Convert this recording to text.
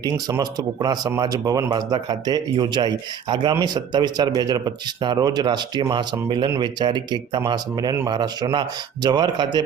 Meeting સમસ્ત કુકણા સમાજ ભવન, વાંસદા ખાતે યોજાઈ. આગામી 27/4/2025ના રોજ રાષ્ટ્રીય મહાસંમેલન, વૈચારિક એકતા મહાસંમેલન મહારાષ્ટ્રના જવ્હાર ખાતે.